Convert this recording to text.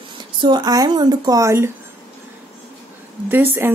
So I am going to call this